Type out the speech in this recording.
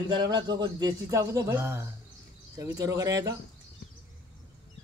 करा पड़ा, कोई देसी था वो तो भाई। हाँ। सभी तरह कराया था।